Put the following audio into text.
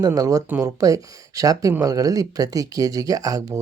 43 ರೂಪಾಯಿ ಶಾಪಿಂಗ್ ಮಾಲ್ಗಳಲ್ಲಿ ಪ್ರತಿ ಕೆಜಿಗೆ ಆಗ್ಬೋದು.